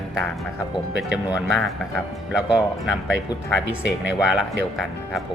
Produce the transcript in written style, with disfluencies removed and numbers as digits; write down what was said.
ต่างๆนะครับ ผมเป็นจำนวนมากนะครับ แล้วก็นำไปพุทธาภิเษกในวาระเดียวกันนะครับ